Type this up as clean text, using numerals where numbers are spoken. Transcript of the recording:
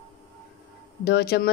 2 चम्मच।